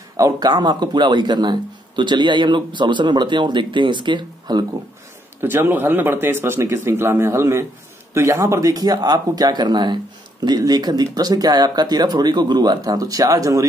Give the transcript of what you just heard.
और काम आपको पूरा वही करना है। तो चलिए आइए हम लोग सॉल्यूशन में बढ़ते हैं और देखते हैं इसके हल को। तो जब हम लोग हल में बढ़ते हैं इस प्रश्न की श्रृंखला में हल में, तो यहाँ पर देखिए आपको क्या करना है। लेखन प्रश्न क्या है आपका, 13 फरवरी को गुरुवार था, तो 4 जनवरी।